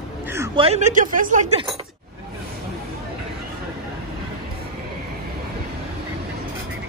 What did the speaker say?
Why you make your face like that?